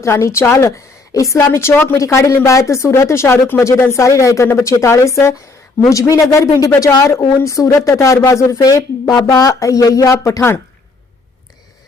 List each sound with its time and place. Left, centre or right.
0.0 s speech: left
1.7 s speech: left
2.0 s speech: left
8.6 s speech: left